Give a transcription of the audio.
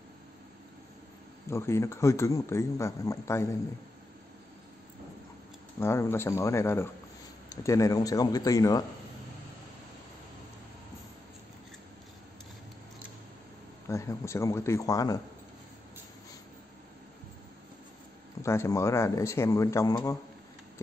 Đôi khi nó hơi cứng một tí, chúng ta phải mạnh tay lên đi. Đó, chúng ta sẽ mở này ra được. Ở trên này nó cũng sẽ có một cái ti nữa. Đây, nó cũng sẽ có một cái ti khóa nữa. Chúng ta sẽ mở ra để xem bên trong nó có.